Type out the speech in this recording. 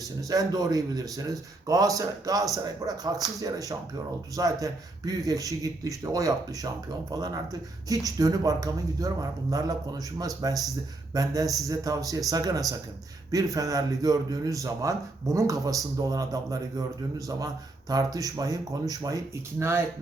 En doğruyu bilirsiniz. Galatasaray bırak, haksız yere şampiyon oldu. Zaten büyük ekşi gitti işte, o yaptı şampiyon falan artık. Hiç dönüp arkamı gidiyorum ama bunlarla konuşulmaz. Benden size tavsiye, sakın ha sakın. Bir Fenerli gördüğünüz zaman, bunun kafasında olan adamları gördüğünüz zaman tartışmayın, konuşmayın, ikna etmeye